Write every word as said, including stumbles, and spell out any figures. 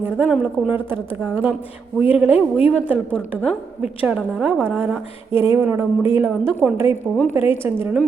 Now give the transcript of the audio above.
நம்மளுக்கு உணர்த்துறதுக்காக தான். உயிர்களை உய்வத்தல் பொருட்டு தான் பிட்சாடனராக வராராம். இறைவனோட முடியில் வந்து கொன்றை பூவும் பிறை சந்திரனும்.